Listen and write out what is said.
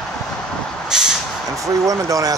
And free women don't ask.